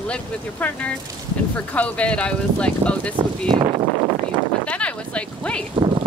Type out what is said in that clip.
Lived with your partner, and for COVID, I was like, oh, this would be a good thing for you. But then I was like, wait,